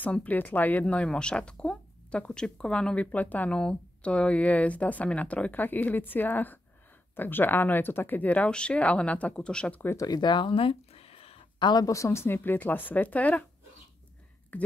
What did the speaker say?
Som plietla jednojmo šatku, takú čipkovanú, vypletanú. To je, zdá sa mi, na trojkách ihliciach. Takže áno, je to také deravšie, ale na takúto šatku je to ideálne. Alebo som s nej plietla sveter, kde